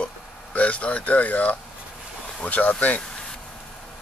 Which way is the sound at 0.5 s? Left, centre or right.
Left.